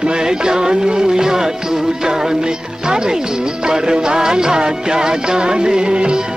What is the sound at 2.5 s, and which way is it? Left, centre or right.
Speech, right.